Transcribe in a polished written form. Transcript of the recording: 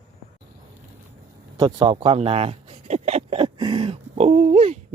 ทดสอบความหนา โอ้ย